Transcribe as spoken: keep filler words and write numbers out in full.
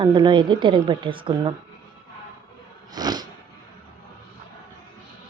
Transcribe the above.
అందులో ఇది తిరగబెట్టేసుకుందాం.